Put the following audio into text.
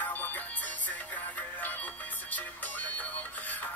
나와 같은 생각을 하고 있을지 몰라도.